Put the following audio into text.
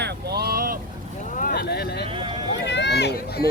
อันนี้